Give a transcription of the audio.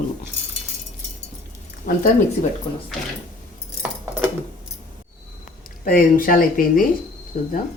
అంతా మిక్సీ పట్టుకొని వస్తాను. 15 నిమిషాలు అయిపోయింది, చూద్దాం.